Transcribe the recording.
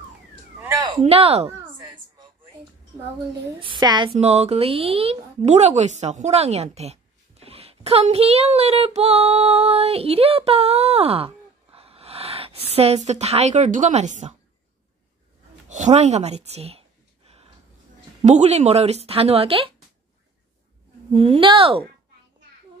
No, No, says Mowgli. Mowgli. Says Mowgli. 뭐라고 했어? 호랑이한테. Come here, little boy. 이리 와봐. Says the tiger. 누가 말했어? 호랑이가 말했지. 모글리 뭐라 그랬어? 단호하게? No.